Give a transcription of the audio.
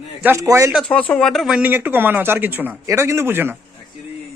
Just কয়েলটা 600 ওয়াটের, winding একটু কমানো আছে, আর কিছু না। এটা কিন্তু বুঝে না। অ্যাকচুয়ালি।